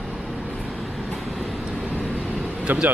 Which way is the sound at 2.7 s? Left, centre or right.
Right.